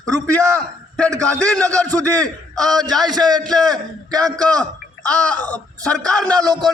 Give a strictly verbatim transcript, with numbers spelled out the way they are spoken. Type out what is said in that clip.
રૂપિયા ઠેઠ ગાંધીનગર સુધી અ, જાય છે. એટલે ક્યાંક આ સરકારના લોકો.